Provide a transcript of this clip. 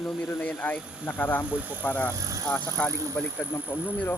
Numero na yan ay nakarambol po para sakaling mabaliktad man po ang numero.